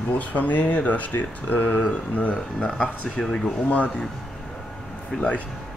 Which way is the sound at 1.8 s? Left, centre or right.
Left.